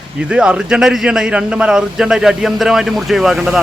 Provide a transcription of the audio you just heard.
ഇത് അർജന്റായിട്ട് ചെയ്യണം. ഈ രണ്ട് മരം അർജന്റായിട്ട് അടിയന്തരമായിട്ട് മുറിച്ച് ഒഴിവാക്കേണ്ടതാണ്.